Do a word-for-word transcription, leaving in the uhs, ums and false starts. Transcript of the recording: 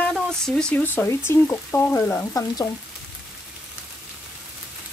加多少少水煎焗多佢兩分鐘。